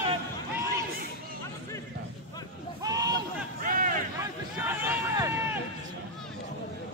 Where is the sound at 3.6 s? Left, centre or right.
Right.